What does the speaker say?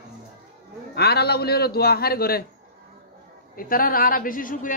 Añárálla buli óre dua háir goré. Ítarar añára beci cúkuriya.